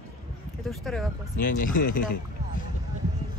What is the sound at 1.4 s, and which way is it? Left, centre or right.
Speech, left.